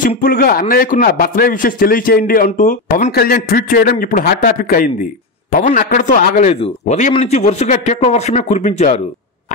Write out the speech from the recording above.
Simple గా అన్నయ్యకు నా బర్త్డే విషెస్ తెలియచేయండి అంటూ పవన్ కళ్యాణ్ ట్వీట్ చేయడం ఇప్పుడు హాట్ టాపిక్ అయింది. పవన్ అక్కడితో ఆగలేదు. ఉదయం నుంచి వరుసగా ట్వీట్ల వర్షమే కురిపించారు.